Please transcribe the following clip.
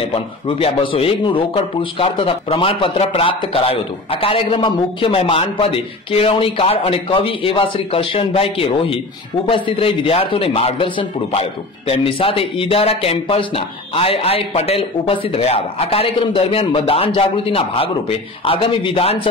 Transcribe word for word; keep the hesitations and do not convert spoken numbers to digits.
પણ રૂપિયા બસો એકનું રોકડ પુરસ્કાર તથા પ્રમાણપત્ર પ્રાપ્ત કરાયું હતું. આ કાર્યક્રમમાં મુખ્ય મહેમાન પદે કેળવણીકાર અને કવિ એવા શ્રી કરશનભાઈ કે રોહિત ઉપસ્થિત રહી વિદ્યાર્થીઓને માર્ગદર્શન પૂરું પાડ્યું હતું. તેમની સાથે ઈદારા કેમ્પસના આઈ આઈ પટેલ ઉપસ્થિત રહ્યા હતા. આ કાર્યક્રમ દરમિયાન મતદાન જાગૃતિના ભાગરૂપે આગામી વિધાનસભા